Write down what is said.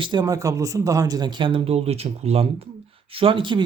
HDMI kablosunu daha önceden kendimde olduğu için kullandım. Şu an iki